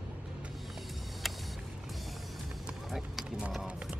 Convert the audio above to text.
はい、いきます。